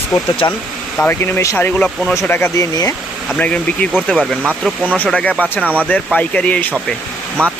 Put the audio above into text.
করতে চান তারা কিন্তু এই শাড়িগুলো 1500 টাকা দিয়ে নিয়ে আপনারা কিন্তু বিক্রি করতে পারবেন। মাত্র 1500 টাকায় পাচ্ছেন আমাদের পাইকারি এই শপে। মাত্র।